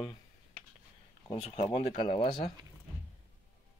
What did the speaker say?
Con su jabón de calabaza.